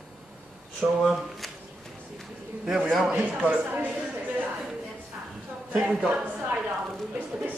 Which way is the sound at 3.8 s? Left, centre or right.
Right.